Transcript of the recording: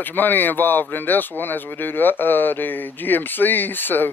Much money involved in this one as we do the GMC, so.